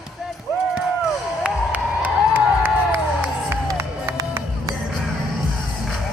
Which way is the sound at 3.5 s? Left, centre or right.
Right.